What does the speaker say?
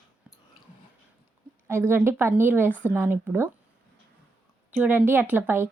ఇదిగోండి పన్నీర్ వేస్తున్నాను ఇప్పుడు. చూడండి అట్లా పైకి.